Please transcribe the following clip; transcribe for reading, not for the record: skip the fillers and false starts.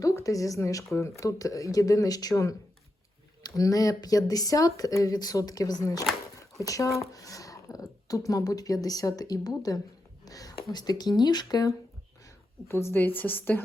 Продукти зі знижкою. Тут єдине, що не 50% знижки, хоча тут, мабуть, 50 і буде. Ось такі ніжки. Тут, здається, стегно.